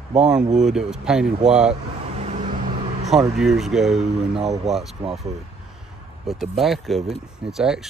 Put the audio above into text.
Barnwood that was painted white 100 years ago, and all the whites come off of it. But the back of it, it's